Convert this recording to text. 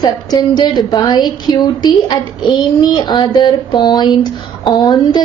Subtended by QT at any other point on the